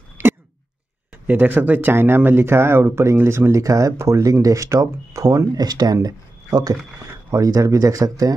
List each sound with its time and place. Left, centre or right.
0.2 s cough: right
1.2 s speech: right